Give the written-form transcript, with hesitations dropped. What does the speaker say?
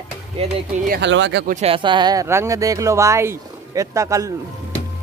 ये देखिए ये हलवा का कुछ ऐसा है, रंग देख लो भाई, इतना कल।